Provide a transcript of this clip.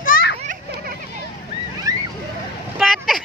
Patay.